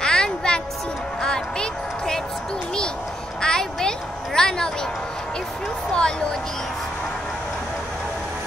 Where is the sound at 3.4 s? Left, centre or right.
Centre.